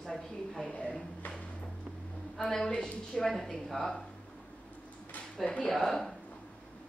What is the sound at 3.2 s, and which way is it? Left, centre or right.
Speech, centre.